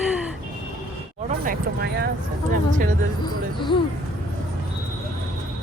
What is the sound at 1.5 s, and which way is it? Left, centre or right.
Speech, right.